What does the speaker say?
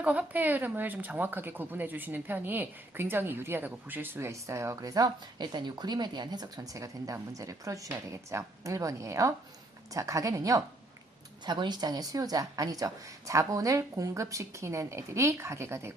화폐의 흐름을 좀 정확하게 구분해 주시는 편이 굉장히 유리하다고 보실 수가 있어요. 그래서 일단 이 그림에 대한 해석 전체가 된 다음 문제를 풀어주셔야 되겠죠. 1번이에요. 자, 가계는요. 자본시장의 수요자 아니죠. 자본을 공급시키는 애들이 가계가 되고.